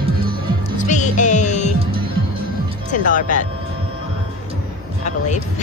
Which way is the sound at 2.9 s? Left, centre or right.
Left.